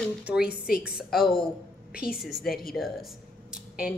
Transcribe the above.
2360 pieces that he does. And